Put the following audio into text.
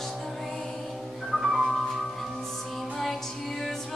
The rain and see my tears.